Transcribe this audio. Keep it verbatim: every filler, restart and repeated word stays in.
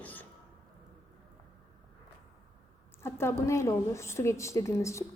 Hatta bu neyle olur? Su geçiş dediğimiz için.